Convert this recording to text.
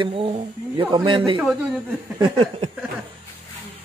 Yo komen di.